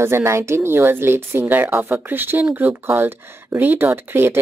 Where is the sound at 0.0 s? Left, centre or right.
Right.